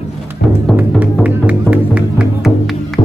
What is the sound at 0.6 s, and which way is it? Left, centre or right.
Music, centre.